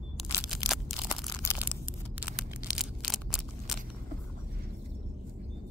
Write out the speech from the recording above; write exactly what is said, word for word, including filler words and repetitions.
(no speech)